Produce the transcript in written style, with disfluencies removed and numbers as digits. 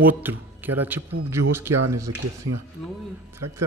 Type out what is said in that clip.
Outro, que era tipo de rosquear nisso aqui, assim, ó. Não vi. Será que